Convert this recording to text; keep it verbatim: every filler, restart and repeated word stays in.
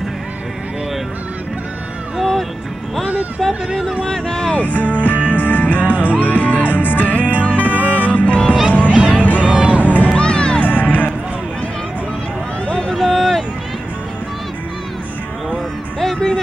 Lloyd. Lloyd, Honest Puppet in the White House. Now let them stand up on their own. Puppet Lloyd. You know what? Hey, bring